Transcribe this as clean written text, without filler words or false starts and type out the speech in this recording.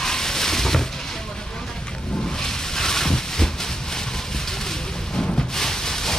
这钱我都不用带走。